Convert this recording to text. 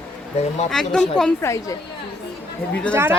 দেখেন মাত্র 60। একদম কম প্রাইজে। এই ভিডিওতে। যারা।